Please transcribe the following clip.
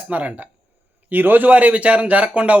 చేస్తున్నారంట. ఈ రోజువారీ విచారణ జరగకుండా.